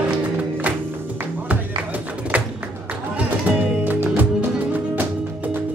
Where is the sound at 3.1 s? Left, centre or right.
Right.